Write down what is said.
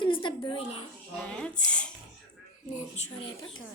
Da böyle. Evet. Ne şöyle yapalım.